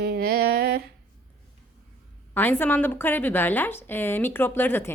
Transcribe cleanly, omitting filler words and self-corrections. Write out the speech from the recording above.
Aynı zamanda bu karabiberler mikropları da